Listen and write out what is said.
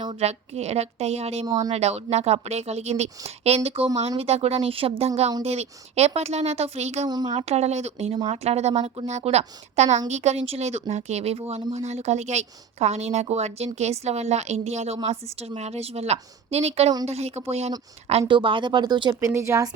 Drug addict అయ్యాడేమో అన్న doubt నాకు అప్పుడే కలిగింది. ఎందుకో మాన్విత కూడా నిశ్శబ్దంగా ఉండేది. ఎప్పట్లా నాతో ఫ్రీగా మాట్లాడలేదు. నేను మాట్లాడదాం అనుకున్నా కూడా తను అంగీకరించలేదు. నాకేవేవో అనుమానాలు కలిగాయి. కానీ నాకు అర్జెంట్ కేసుల వల్ల, ఇండియాలో మా సిస్టర్ మ్యారేజ్ వల్ల నేను ఇక్కడ ఉండలేకపోయాను అంటూ బాధపడుతూ చెప్పింది.